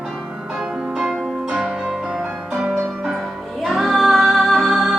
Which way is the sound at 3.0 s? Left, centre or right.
Centre.